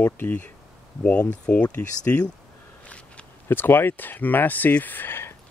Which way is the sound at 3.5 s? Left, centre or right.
Left.